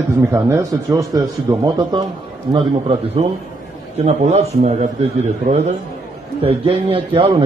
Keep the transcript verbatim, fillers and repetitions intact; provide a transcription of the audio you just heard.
Τις μηχανές, έτσι ώστε συντομότατα να δημοπρατηθούν και να απολαύσουμε, αγαπητέ κύριε Πρόεδρε, τα εγκαίνια και άλλων.